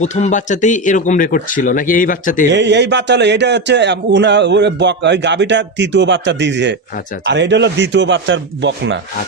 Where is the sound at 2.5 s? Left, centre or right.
Right.